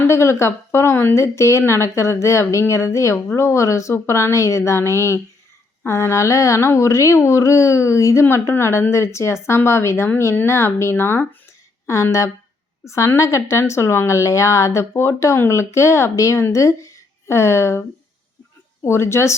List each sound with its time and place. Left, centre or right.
0.0 s a woman's voice: left
12.8 s a woman's voice: left